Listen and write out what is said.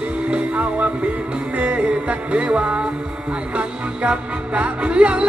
เอาปีเนตะเทวาไอ้หันกับกะเรื่อง